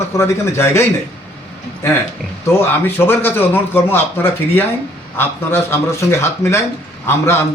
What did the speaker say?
করার এখানে জায়গাই নেই। হ্যাঁ, তো আমি সবার কাছে অনুরোধ করবো, আপনারা ফিরিয়ে আইন, আপনারা আমরা সঙ্গে হাত মিলাইন, আমরা।